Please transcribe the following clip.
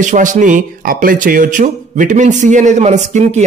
Wash ని apply చేయొచ్చు. Vitamin C అనేది మన స్కిన్ కి